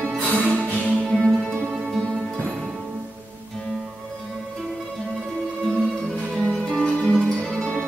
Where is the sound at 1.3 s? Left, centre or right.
Centre.